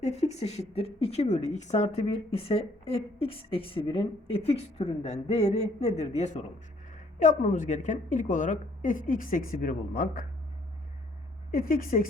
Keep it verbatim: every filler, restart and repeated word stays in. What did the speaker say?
Fx eşittir iki bölü x artı bir ise fx eksi birin fx türünden değeri nedir diye sorulmuş. Yapmamız gereken ilk olarak fx eksi biri bulmak. Fx eksi